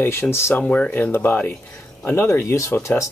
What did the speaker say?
Somewhere in the body. Another useful test.